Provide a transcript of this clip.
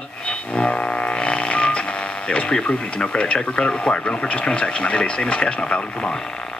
Sales pre-approved, need to no credit check or credit required. Rental purchase transaction 90 days, same as cash, not valid in Vermont.